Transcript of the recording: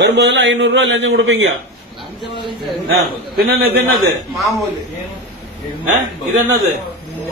வரும்போதெல்லாம் 500 ரூபாய் லஞ்சம் கொடுப்பீங்க. பின்ன இது என்னது? மாமூலு. இது என்னது?